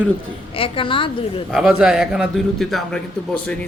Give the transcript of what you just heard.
রতি। 1 আনা 2 রতি। ভাবা যায় 1 আনা 2 রতিতে আমরা কিন্তু বসে।